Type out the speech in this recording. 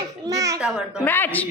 Gift आवडतो. Match.